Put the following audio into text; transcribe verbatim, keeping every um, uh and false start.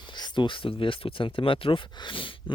stu do stu dwudziestu centymetrów.